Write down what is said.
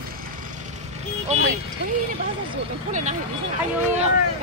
अ बैनो बाजार जदों खलाय नायहैनि जोंहा। आयौ।